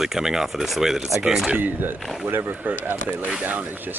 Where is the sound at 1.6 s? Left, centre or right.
Right.